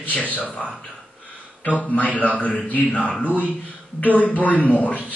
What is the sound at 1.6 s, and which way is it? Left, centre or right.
A man's voice, left.